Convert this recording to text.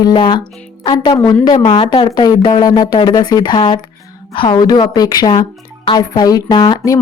ಇಲ್ಲ ಅಂತ ಮುಂದೆ ಮಾತಾಡ್ತಾ ಇದ್ದವಳನ್ನ ತಡೆದ ಸಿದ್ಧಾರ್ಥ್, ಹೌದು ಅಪೇಕ್ಷಾ, ಆ ಸೈಟ್ನ ನಿಮ್ಮ